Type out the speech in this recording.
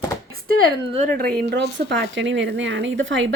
Next വരുന്നത് ഒരു rain drops പാറ്റേണിൽ വരുന്നതാണ്. ഇത് ഫൈബർ.